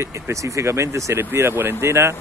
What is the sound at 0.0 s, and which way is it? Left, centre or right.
Speech, right.